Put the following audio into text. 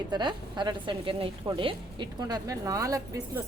ಈ ಥರ ಹರಡು ಸಂಡಿಗೆನ ಇಟ್ಕೊಳ್ಳಿ. ಇಟ್ಕೊಂಡಾದ್ಮೇಲೆ 4 ಬಿಸಿಲು.